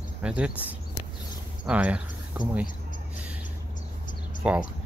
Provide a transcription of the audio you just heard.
Vedeți? Aia, cum e. Wow.